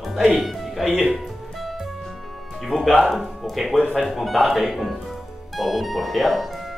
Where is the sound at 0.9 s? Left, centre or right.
Right.